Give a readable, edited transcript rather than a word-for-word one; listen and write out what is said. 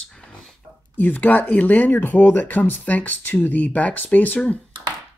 You've got a lanyard hole that comes thanks to the back spacer.